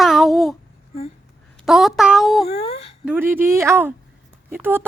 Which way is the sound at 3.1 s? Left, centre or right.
Centre.